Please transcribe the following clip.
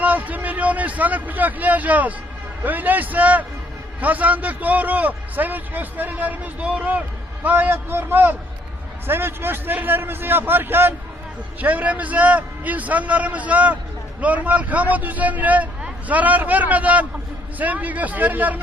16 milyon insanı kucaklayacağız. Öyleyse kazandık doğru, sevinç gösterilerimiz doğru, gayet normal. Sevinç gösterilerimizi yaparken çevremize, insanlarımıza, normal kamu düzenine zarar vermeden sevgi gösterilerimizi